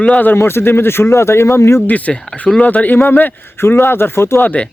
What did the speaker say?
16,000 মসজিদের মধ্যে 16,000 ইমাম নিয়োগ দিছে, আর 16,000 ইমামে 16,000 ফতুয়া দেয়।